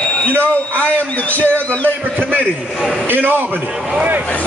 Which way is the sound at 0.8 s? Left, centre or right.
Left.